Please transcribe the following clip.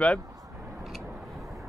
Babe.